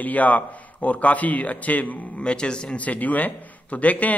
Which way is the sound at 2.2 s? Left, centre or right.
Left.